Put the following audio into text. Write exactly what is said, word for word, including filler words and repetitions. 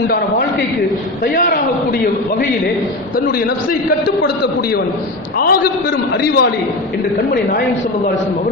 உண்டான வாழ்க்கைக்கு தயாராகக்கூடிய வகையிலே தன்னுடைய நஃப்ஸை கட்டுப்படுத்தக்கூடியவன் ஆக பெரும் அறிவாளி என்று கண்மணி நாயகம் ஸல்லல்லாஹு அலைஹி வஸல்லம்.